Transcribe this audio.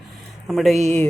നമ്മുടെ ഈ.